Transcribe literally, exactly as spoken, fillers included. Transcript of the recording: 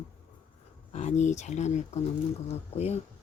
많이 잘라낼 건 없는 것 같고요.